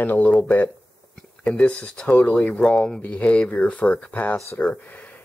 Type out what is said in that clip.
A little bit, and this is totally wrong behavior for a capacitor.